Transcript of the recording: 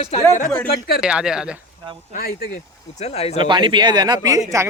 Cut कर. आदे आदे. हा, इथे घे, उचल आई. तुला पाणी पियायचं आहे ना? पी चांगलं.